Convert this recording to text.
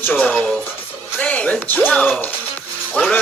왼쪽, 왼쪽, 오른.